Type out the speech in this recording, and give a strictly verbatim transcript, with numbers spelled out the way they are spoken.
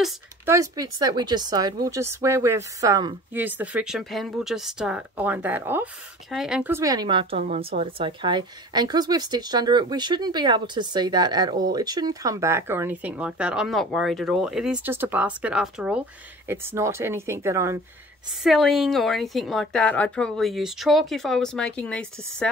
Just those bits that we just sewed, we'll just, where we've um, used the friction pen, we'll just uh, iron that off. Okay, and because we only marked on one side, it's okay. And because we've stitched under it, we shouldn't be able to see that at all. It shouldn't come back or anything like that. I'm not worried at all. It is just a basket after all. It's not anything that I'm selling or anything like that. I'd probably use chalk if I was making these to sell.